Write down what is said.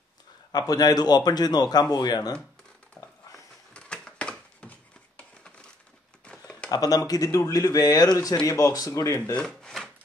അപ്പോൾ ഞാൻ ഇത് ഓപ്പൺ ചെയ്ത് നോക്കാൻ പോവുകയാണ്. അപ്പം നമുക്ക് ഇതിന്റെ ഉള്ളിൽ വേറൊരു ചെറിയ ബോക്സും കൂടി ഉണ്ട്.